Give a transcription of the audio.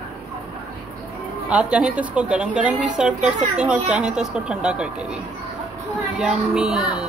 आप चाहें तो इसको गरम गरम भी सर्व कर सकते हैं और चाहें तो इसको ठंडा करके भी। यम्मी।